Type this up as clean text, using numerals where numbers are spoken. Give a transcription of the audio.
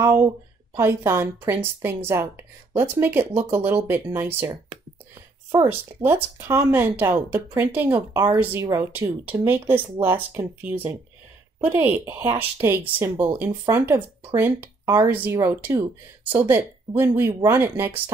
How Python prints things out. Let's make it look a little bit nicer. First, let's comment out the printing of R02 to make this less confusing. Put a hashtag symbol in front of print R02 so that when we run it next